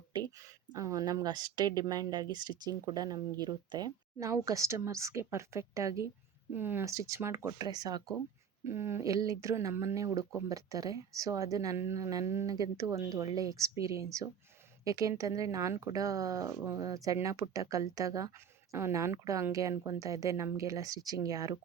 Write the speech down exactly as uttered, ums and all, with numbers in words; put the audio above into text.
ನಮ್ಗೆ ಅಷ್ಟೇ ಡಿಮ್ಯಾಂಡಾಗಿ ಸ್ಟಿಚಿಂಗ್ ಕೂಡ ನಮಗಿರುತ್ತೆ. ನಾವು ಕಸ್ಟಮರ್ಸ್ಗೆ ಪರ್ಫೆಕ್ಟಾಗಿ ಸ್ಟಿಚ್ ಮಾಡಿಕೊಟ್ರೆ ಸಾಕು, ಎಲ್ಲಿದ್ದರೂ ನಮ್ಮನ್ನೇ ಹುಡುಕೊಂಬರ್ತಾರೆ. ಸೊ ಅದು ನನ್ನ ನನಗಂತೂ ಒಂದು ಒಳ್ಳೆಯ ಎಕ್ಸ್ಪೀರಿಯೆನ್ಸು. ಏಕೆ ಅಂತಂದರೆ ನಾನು ಕೂಡ ಸಣ್ಣ ಪುಟ್ಟ ಕಲಿತಾಗ ನಾನು ಕೂಡ ಹಂಗೆ ಅನ್ಕೊತಾ ಇದ್ದೆ, ನಮಗೆಲ್ಲ ಸ್ಟಿಚಿಂಗ್ ಯಾರು.